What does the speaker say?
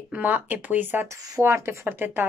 M-a epuizat foarte, foarte tare.